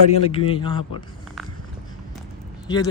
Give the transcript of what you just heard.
गाड़ियाँ लगी हुई हैं यहाँ पर। ये।